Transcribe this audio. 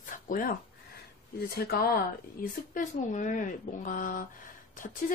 샀고요. 이제 제가 이 쓱배송을 뭔가 자취생